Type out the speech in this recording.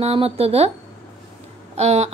ഒന്നാമത്തത്.